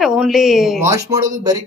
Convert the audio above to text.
Only? Wash ಮಾಡೋದು ಬೇರೆ.